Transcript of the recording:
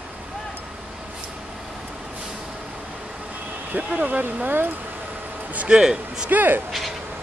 Keep it already, man. You scared? You scared?